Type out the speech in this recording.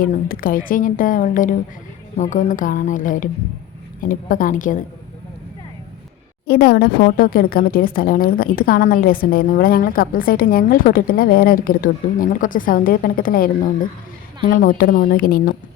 ഇത് കഴിച്ച് കഴിഞ്ഞിട്ട് അവളുടെ ഒരു മുഖം ഒന്ന് കാണണം എല്ലാവരും. ഞാനിപ്പോൾ കാണിക്കാത്. ഇതവിടെ ഫോട്ടോ ഒക്കെ എടുക്കാൻ പറ്റിയൊരു സ്ഥലമാണ്. ഇത് കാണാൻ നല്ല രസമുണ്ടായിരുന്നു. ഇവിടെ ഞങ്ങൾ കപ്പിൾസായിട്ട് ഞങ്ങൾ ഫോട്ടോ എടുത്തില്ല, വേറെ ആർക്ക് എടുത്തു കൊടുത്തു. ഞങ്ങൾ കുറച്ച് സൗന്ദര്യ പിണക്കത്തിലായിരുന്നുകൊണ്ട് ഞങ്ങൾ മുഖത്തോട് മുഖം നോക്കി നിന്നു.